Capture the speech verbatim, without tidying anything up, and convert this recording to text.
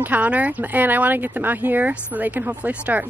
Counter, and I want to get them out here so they can hopefully start.